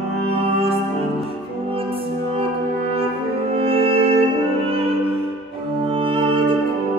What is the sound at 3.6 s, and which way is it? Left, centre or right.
Music, right.